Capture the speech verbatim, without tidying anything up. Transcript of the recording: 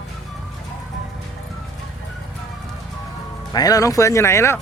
ไหนแล้วน้องเฟิร์นอยู่ไหนแล้ว